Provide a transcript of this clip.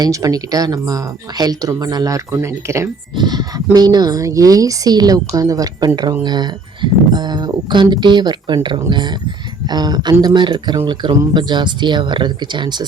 Arrange பண்ணிக்கிட்டால் நம்ம health ரொம்ப நல்லாயிருக்கும்னு நினைக்கிறேன். மெயினாக ஏசியில் உட்காந்து ஒர்க் பண்ணுறவங்க, உட்காந்துட்டே ஒர்க் பண்ணுறவங்க, அந்த மாதிரி இருக்கிறவங்களுக்கு ரொம்ப ஜாஸ்தியாக வர்றதுக்கு சான்சஸ்.